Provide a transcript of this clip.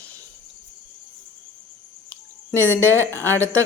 ഇനി ഇതിന്റെ അടുത്ത